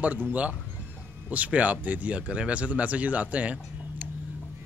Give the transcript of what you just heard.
दूंगा, उस पर आप दे दिया करें। वैसे तो मैसेजेस आते हैं।